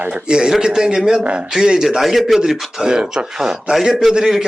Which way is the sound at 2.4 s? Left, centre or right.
Centre.